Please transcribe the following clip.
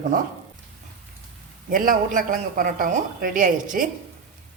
எல்லா உருளைக்கிழங்கு பரோட்டாவும் ரெடி ஆயிடுச்சு.